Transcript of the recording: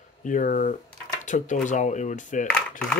took those out, it would fit. Because